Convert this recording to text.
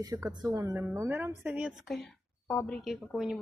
Идентификационным номером советской фабрики какой-нибудь.